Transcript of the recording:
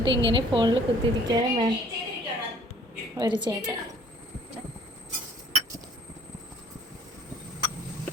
ഇങ്ങനെ ഫോണിൽ കുത്തിയിരിക്കാനും വേണം ഒരു ചേട്ടൻ.